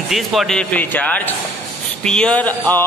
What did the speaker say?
This positive charge sphere.